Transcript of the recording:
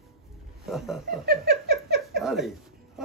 Allez.